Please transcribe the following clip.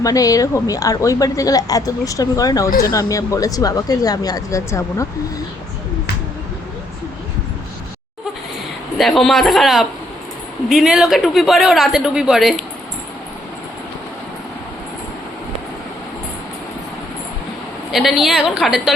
মানে এরকমই। আর ওই বাড়িতে গেলে এত দুষ্টামি করে না, ওর জন্য আমি বলেছি বাবাকে যে আমি আজকে আর যাবো না। দেখো মাথা খারাপ, দিনে লোকে টুপি পরে, ও রাতে টুপি পরে। এটা নিয়ে এখন খাটের তলায়।